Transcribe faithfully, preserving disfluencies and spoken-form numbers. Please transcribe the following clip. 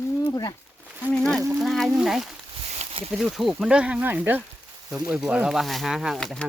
มคุณน่ะห้างน้อยๆบักลายนึงไหน อย่าไปดูถูกมันเด้อห้างน้อยนั่นเด้อ สมเอ้ยบัวเราว่าให้หาห้างเอาแต่ห้าง